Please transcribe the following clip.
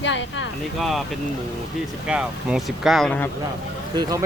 ใหญ่ค่ะ อันนี้ก็เป็นหมู่ที่ 19 หมู่19นะครับ คือเขา